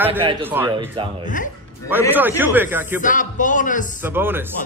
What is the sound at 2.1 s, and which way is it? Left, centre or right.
Speech, centre.